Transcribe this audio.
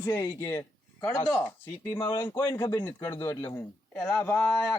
છે ઈ કે? કડદો? સિટીમાં વાળાને કોઈને ખબર નથી કડદો એટલે હું. એલા ભાઈ, આ.